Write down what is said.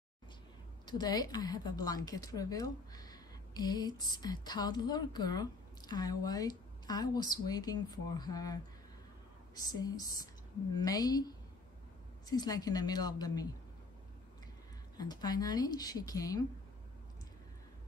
Today I have a blanket reveal. It's a toddler girl. I was waiting for her since May, since like in the middle of the May. And finally she came.